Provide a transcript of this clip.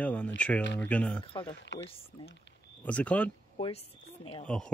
On the trail, and we're gonna. It's called a horse snail. What's it called? Horse snail. A